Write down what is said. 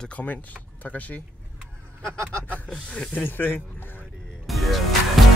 The comments, Takashi? Anything? No idea. Yeah.